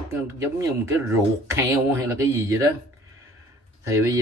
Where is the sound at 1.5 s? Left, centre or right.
Centre.